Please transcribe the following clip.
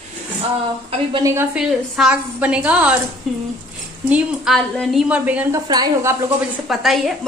अभी बनेगा फिर साग बनेगा और नीम और बैंगन का फ्राई होगा, आप लोगों को जैसे पता ही है।